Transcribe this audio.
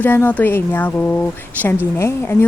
ဒါန်းသောသွေးအိတ်များကို ရှမ်းပြည်နယ်အမျိုး